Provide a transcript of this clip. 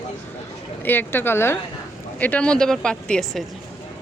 এই একটা কালার, এটার মধ্যে আবার পাত্তি আছে।